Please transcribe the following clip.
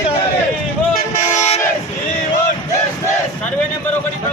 Survey number 1.